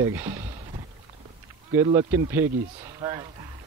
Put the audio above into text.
Good looking piggies. All right.